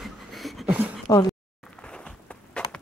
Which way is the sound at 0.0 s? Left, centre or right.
Centre.